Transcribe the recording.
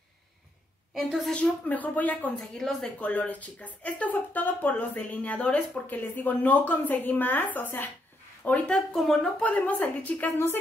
Entonces yo mejor voy a conseguir los de colores, chicas. Esto fue todo por los delineadores porque les digo, no conseguí más. O sea, ahorita como no podemos salir, chicas, no sé.